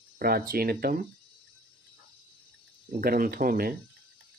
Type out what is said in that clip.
प्राचीनतम ग्रंथों में।